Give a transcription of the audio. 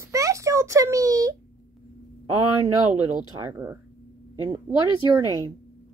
Special to me. I know, little tiger. And what is your name?